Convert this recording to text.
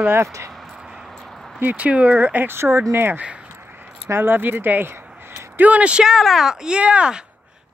Left. You two are extraordinaire. And I love you today. Doing a shout out, yeah.